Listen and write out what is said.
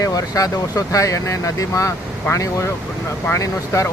વરસાદ ઓછો થાય અને નદીમાં પાણીનું સ્તર.